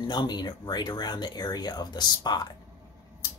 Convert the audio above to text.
Numbing right around the area of the spot.